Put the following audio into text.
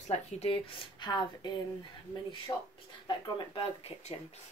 Like you do have in many shops, like Grommet Burger Kitchen.